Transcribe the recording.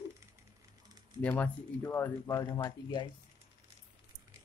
Dia masih hidup atau udah mati guys?